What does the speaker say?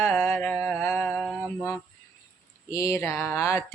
રામ. એ રાત.